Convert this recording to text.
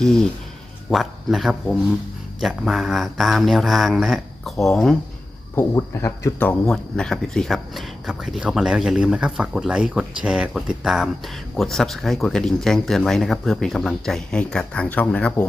ที่ วัดนะครับผมจะมาตามแนวทางนะฮะของ พ่ออุ๊ดนะครับชุดต่องวดนะครับ FC ครับครับใครที่เข้ามาแล้วอย่าลืมนะครับฝากกดไลค์กดแชร์กดติดตาม กด Subscribe กดกระดิ่งแจ้งเตือนไว้นะครับ เพื่อเป็นกำลังใจให้กับทางช่องนะครับผม